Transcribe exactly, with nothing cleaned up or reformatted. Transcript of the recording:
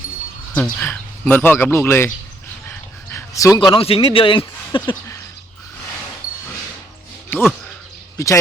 เหมือนพ่อกับลูกเลย สูงกว่าน้องสิงห์นิดเดียวเอง อู้พี่ชัย